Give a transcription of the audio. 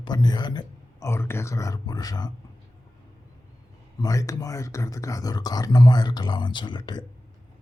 பண்ணியான்னு அவர் கேட்குறாரு புருஷன். மயக்கமாக இருக்கிறதுக்கு அது ஒரு காரணமாக இருக்கலாம்னு சொல்லிட்டு.